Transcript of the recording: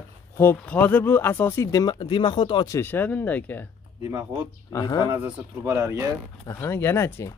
Xo'p, hozir bu asosiy дымоход ochish, ha, bunda aka. Дымоход, kanalizatsiya trubalariga. Aha, yanachi?